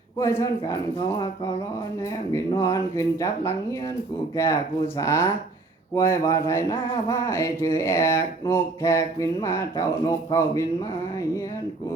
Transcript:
ควายชนกันเขาฮักเขาล้อแนมบินนอนขึ้นจับหลังเฮียนกูแก่กูสาควายบาไทยนาพายถือแอกนกแขกบินมาเจ้านกเขาบินมาเฮียนกู